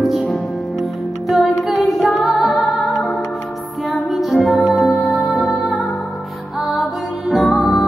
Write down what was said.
Только я вся мечта об ином.